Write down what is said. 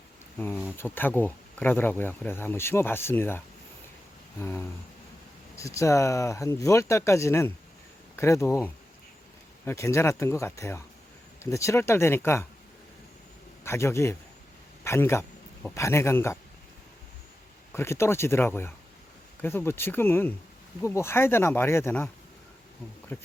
좋다고 그러더라고요. 그래서 한번 심어 봤습니다. 진짜 한 6월 달까지는 그래도 괜찮았던 것 같아요. 근데 7월 달 되니까 가격이 반값, 뭐 반의 반값 그렇게 떨어지더라고요. 그래서 뭐 지금은 이거 뭐 해야 되나 말아야 되나 그렇게.